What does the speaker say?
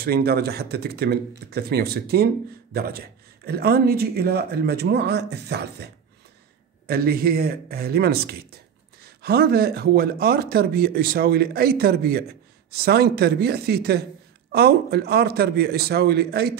درجة حتى تكتمل 360 درجة. الآن نجي إلى المجموعة الثالثة اللي هي lemniscate. هذا هو ال R تربيع يساوي لي A تربيع sine تربيع ثيتا، أو ال R تربيع يساوي لي A.